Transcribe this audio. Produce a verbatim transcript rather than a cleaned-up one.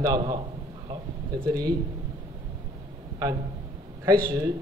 到了哈。好，在这里按开始。